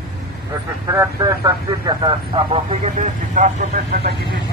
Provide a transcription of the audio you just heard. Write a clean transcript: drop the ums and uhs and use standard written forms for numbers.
Επιστρέψτε στα σπίτια σας. Αποφύγετε τις άσκοπες μετακινήσεις.